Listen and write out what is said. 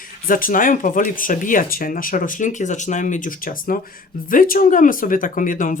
Zaczynają powoli przebijać się, nasze roślinki zaczynają mieć już ciasno. Wyciągamy sobie taką jedną